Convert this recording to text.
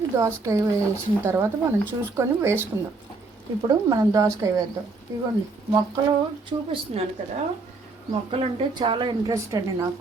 దోసకాయ వేసిన తర్వాత మనం చూసుకొని వేసుకుందాం. ఇప్పుడు మనం దోసకాయ వేద్దాం. ఇదిగోండి మొక్కలు చూపిస్తున్నాను కదా, మొక్కలు అంటే చాలా ఇంట్రెస్ట్ అండి నాకు.